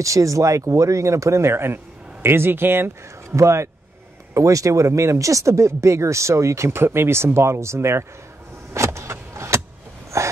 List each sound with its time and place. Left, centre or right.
0.0 s speech: right
3.3 s speech: right
8.7 s vehicle: right
10.1 s a sound: right